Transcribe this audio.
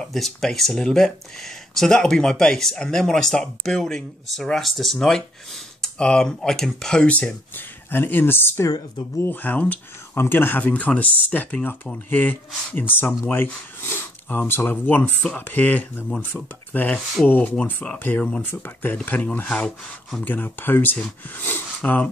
This base a little bit. So that'll be my base. And then when I start building the Cerastus Knight, I can pose him. And in the spirit of the Warhound, I'm going to have him kind of stepping up on here in some way. So I'll have one foot up here and then one foot back there, or one foot up here and one foot back there, depending on how I'm going to pose him.